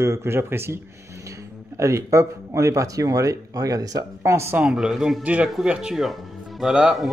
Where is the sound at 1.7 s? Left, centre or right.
Right.